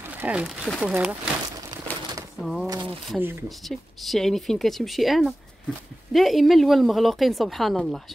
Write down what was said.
بحال شوفوا هذا، اوه فن. شتي عيني فين كتمشي أنا دائما ألوان المغلوقين، سبحان الله.